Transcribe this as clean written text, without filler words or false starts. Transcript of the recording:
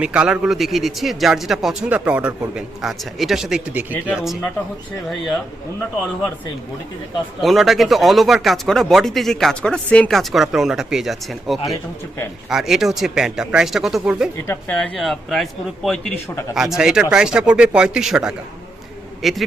আমি কালারগুলো দেখিয়ে দিচ্ছি, যার যেটা পছন্দ আপনি অর্ডার করবেন। আচ্ছা, এটার সাথে একটু দেখি কি আছে। এটার ওড়নাটা হচ্ছে ভাইয়া, ওড়নাটা all over same, বডিতে যে কাজটা ওড়নাটা কিন্তু অল ওভার কাজ করা, বডিতে যে কাজ করা সেম কাজ করা আপনার ওড়নাটা পেয়ে যাচ্ছেন। ওকে, আর এটা হচ্ছে প্যান্ট। আর এটা হচ্ছে প্যান্টটা। প্রাইসটা কত পড়বে? এটা প্রাইস পড়বে 3500 টাকা। আচ্ছা, এটার প্রাইসটা পড়বে 3500 টাকা। এই থ্রি।